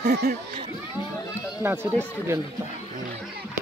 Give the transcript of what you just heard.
Na side student rao.